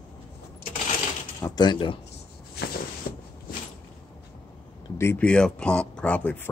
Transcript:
I think the DPF pump probably